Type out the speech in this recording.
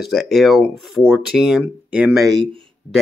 It's the L410 MA-.